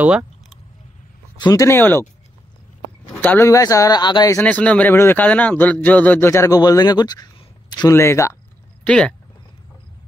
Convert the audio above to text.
हुआ? सुनते नहीं वो लोग। तो आप लोग भी भाई अगर ऐसा नहीं सुनते मेरे वीडियो दिखा देना, दो चार को बोल देंगे कुछ सुन लेगा, ठीक है।